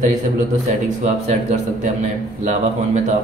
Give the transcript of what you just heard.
तरीके से Bluetooth settings को आप सेट कर सकते हैं अपने लावा फ़ोन में। तो।